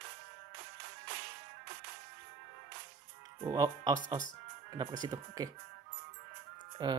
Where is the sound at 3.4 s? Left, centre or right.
Centre.